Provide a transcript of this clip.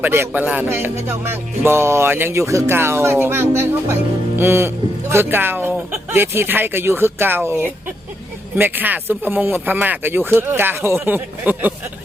ปลาแดกปลาร้านำกัน เขาเจ้ามั่ง บ่ยังอยู่คือเก่า ว่าสิมั่งแต่เข้าไป อืมคือเก่าเวทีไทยก็อยู่คือเก่า แม่ค้าซุ้มพมงพม่าก็อยู่คือเก่า